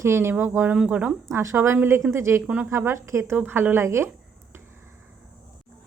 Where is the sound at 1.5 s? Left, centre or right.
Right.